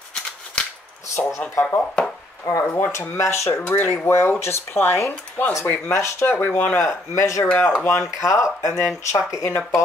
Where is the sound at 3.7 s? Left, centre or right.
Left.